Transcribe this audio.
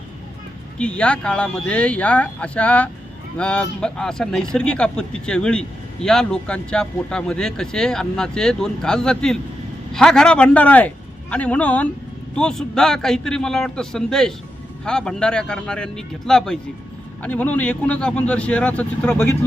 की या काळामध्ये या अशा नैसर्गिक आपत्तीच्या वेळी या लोकांच्या पोटामध्ये कसे अन्नाचे दोन घास जातील, हा खरा भंडारा आहे. आणि म्हणून तो सुद्धा काहीतरी मला वाटतं संदेश हा भंडाऱ्या करणाऱ्यांनी घेतला पाहिजे. आणि म्हणून एकूणच आपण जर शहराचं चित्र बघितलं.